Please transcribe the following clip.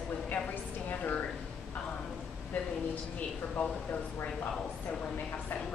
With every standard that they need to meet for both of those grade levels. So when they have second